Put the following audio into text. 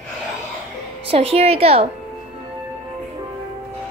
So here we go.